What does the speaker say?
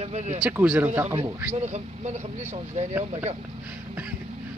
Yettak uzrem taqemmuct. Ma nxemmem l'échange dayen ya akka.